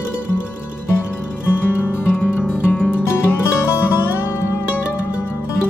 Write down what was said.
(no speech)